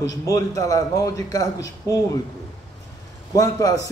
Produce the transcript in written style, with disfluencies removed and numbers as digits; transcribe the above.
Moro e Dallagnol de cargos públicos. Quanto à